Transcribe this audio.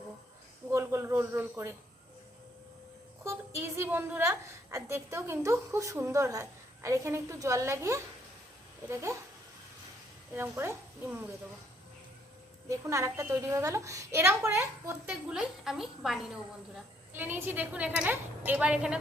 গোল গোল roll roll করে। খুব easy বন্ধুরা, আর দেখতেও কিন্তু খুব সুন্দর হয়। আর এখানে একটু জল লাগিয়ে এটাকে এরকম করে মুড়ে দেবো। দেখুন আর একটা তৈরি হয়ে গেল। এরকম করে প্রত্যেকগুলোই আমি বানিয়ে নেবো বন্ধুরা। ফেলে নিয়েছি দেখুন এখানে। এবার এখানে।